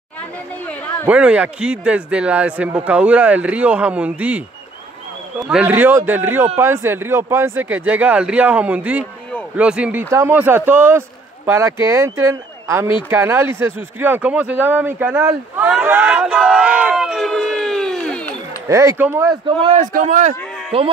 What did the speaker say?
Bueno, y aquí desde la desembocadura del río Jamundí, del río Pance que llega al río Jamundí, los invitamos a todos para que entren a mi canal y se suscriban. ¿Cómo se llama mi canal? Orlando TV. Ey, ¿cómo es? ¿Cómo es? ¿Cómo es? ¿Cómo